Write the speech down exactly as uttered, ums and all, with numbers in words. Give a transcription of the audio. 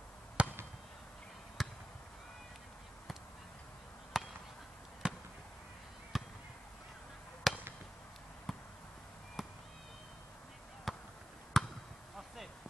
Az szép.